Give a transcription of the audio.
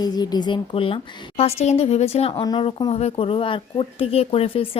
এই যে ডিজাইন করলাম। ফার্স্টে কিন্তু ভেবেছিলাম অন্যরকমভাবে করবো, আর করতে গিয়ে করে ফেলছি।